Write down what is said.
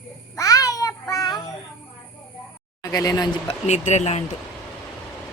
ಬಾಯ್ ಅಪ್ಪ. ಮಗಲೇನೊಂಜಿ ನಿದ್ರೆ ಲಾಂಡು.